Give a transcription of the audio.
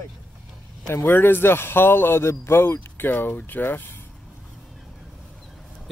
And where does the hull of the boat go, Jeff?